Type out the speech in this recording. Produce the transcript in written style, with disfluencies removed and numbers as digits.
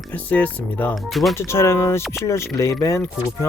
패스했습니다. 두 번째 차량은 17년식 레이밴 고급형.